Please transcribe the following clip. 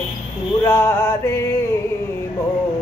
পুরা রে।